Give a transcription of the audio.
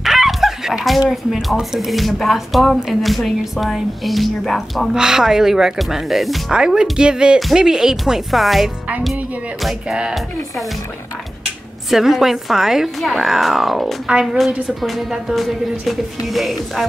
I highly recommend also getting a bath bomb and then putting your slime in your bath bomb. Highly recommended. I would give it maybe 8.5. I'm going to give it like a 7.5. 7.5? Yeah. Wow. I'm really disappointed that those are going to take a few days. I